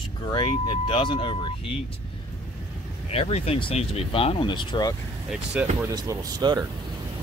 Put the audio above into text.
Great. It doesn't overheat. Everything seems to be fine on this truck except for this little stutter.